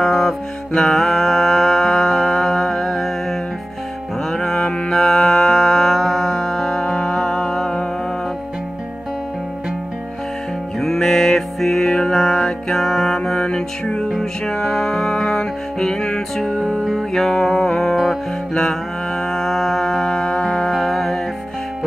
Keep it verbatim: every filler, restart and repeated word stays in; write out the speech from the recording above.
Of life, but I'm not. You may feel like I'm an intrusion into your life.